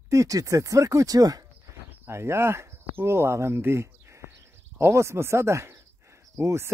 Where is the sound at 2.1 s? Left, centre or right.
Right.